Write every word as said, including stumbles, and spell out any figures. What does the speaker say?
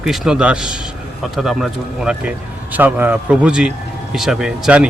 কৃষ্ণ দাস, অর্থাৎ আমরা ওনাকে প্রভুজি হিসাবে জানি।